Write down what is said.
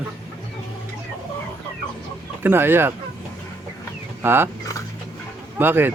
Ba't ka naiyak? Ha? Bakit?